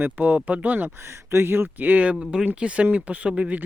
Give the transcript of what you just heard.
По поддонам, то гілки, бруньки самі по собі.